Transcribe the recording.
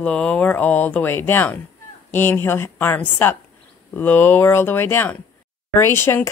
Lower all the way down. Inhale, arms up. Lower all the way down. Variation.